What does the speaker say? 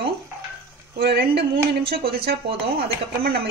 ஒரு 2-3 நிமிஷம் கொதிச்சா போதும். அதுக்கப்புறமா நம்ம